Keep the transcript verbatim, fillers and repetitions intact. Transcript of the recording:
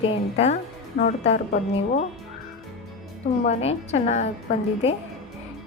ಅಂತ ನೋಡ್ತಾ ಇರ್ಬೋದು ನೀವು. ತುಂಬಾ ಚೆನ್ನಾಗಿ ಬಂದಿದೆ.